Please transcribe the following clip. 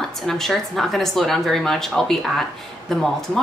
And I'm sure it's not gonna slow down very much. I'll be at the mall tomorrow.